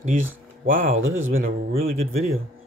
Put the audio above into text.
Wow, this has been a really good video.